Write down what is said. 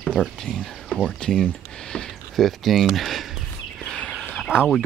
13, 14, 15. I would